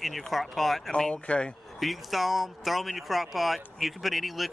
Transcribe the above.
In your crock pot. I mean, okay. You can thaw them, throw them in your crock pot. You can put any liquid.